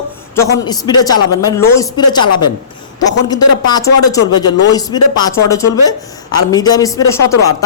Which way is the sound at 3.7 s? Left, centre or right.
Centre.